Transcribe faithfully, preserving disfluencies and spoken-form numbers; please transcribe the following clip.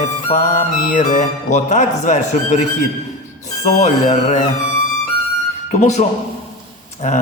Фа, мі, ре. Отак звершив перехід. Соль, ре. Тому що.